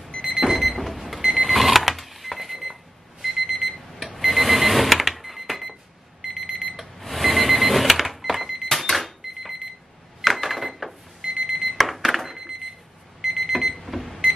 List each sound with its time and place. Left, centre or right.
0.4 s alarm clock: centre
1.3 s a sound: centre
5.1 s cash register: centre
6.2 s alarm clock: centre
6.8 s alarm clock: centre
8.6 s cash register: centre
8.9 s cash register: centre
10.2 s a sound: centre
11.4 s alarm clock: centre
11.7 s alarm clock: centre